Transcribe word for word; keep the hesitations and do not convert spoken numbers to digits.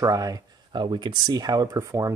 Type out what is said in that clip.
Try. Uh, we could see how it performs.